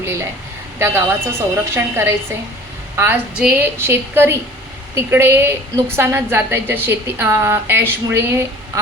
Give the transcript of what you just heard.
आहे, त्या गावाचं संरक्षण करायचं आहे. आज जे शेतकरी तिकडे नुकसानात जात आहेत, ज्या शेती ॲशमुळे.